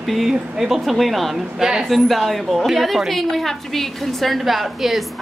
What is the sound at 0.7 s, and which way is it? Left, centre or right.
Speech, centre.